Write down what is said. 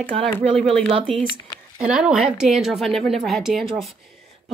God, I really, really love these. And I don't have dandruff. I never, never had dandruff.